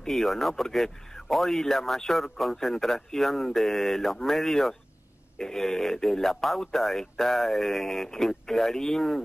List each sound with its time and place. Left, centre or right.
0.0 s speech: centre